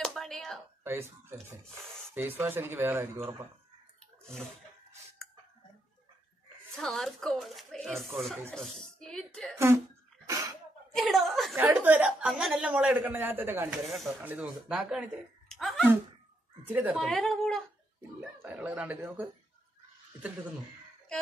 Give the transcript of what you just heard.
പണിയാ. Face wash എനിക്ക് വേറെ ആയിരിക്കും ഉറപ്പാ. Charcoal. Charcoal face wash. ഞാൻ എടുത്തു തരാം. അങ്ങനല്ല മോളെ എടുക്കണ്ട, ഞാൻ തന്നെ കാണിച്ചു തരാം കേട്ടോ. കണ്ടിത് നോക്ക്, നാക്ക് കാണിച്ചേ. ഇച്ചിരി തരത്തുള്ളൂ. വയറിളകൂടാ. ഇല്ല, വയറിളകി നോക്ക്, ഇത്ര എടുക്കുന്നു.